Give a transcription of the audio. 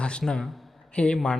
हसणं हे.